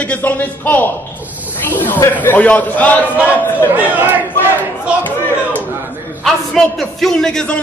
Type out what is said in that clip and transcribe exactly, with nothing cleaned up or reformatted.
Niggas on this card. Oh, y'all just heard, man. I smoked a few niggas on.